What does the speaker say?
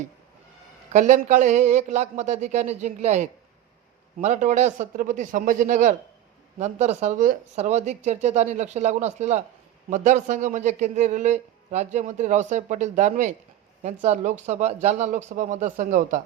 कल्याण काळे हे 1 लाख मताधिक्याने जिंकले आहेत. मराठवाड्यात छत्रपती संभाजीनगर नंतर सर्वाधिक चर्चेत आणि लक्ष लागून असलेला मतदारसंघ म्हणजे केंद्रीय रेल्वे राज्यमंत्री रावसाहेब पाटील दानवे यांचा जालना लोकसभा मतदारसंघ होता.